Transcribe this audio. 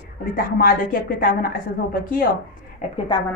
Ali tá arrumado aqui, é porque tava essas roupas aqui, ó. É porque tava.